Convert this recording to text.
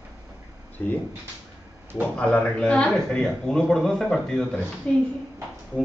Sí. A la regla de 3 sería 1 por 12 partido 3. Sí, sí.